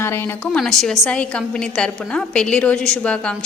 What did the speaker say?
నారాయణకు మన శివసాయి కంపెనీ తరపున పెళ్లి రోజు శుభాకాంక్షలు.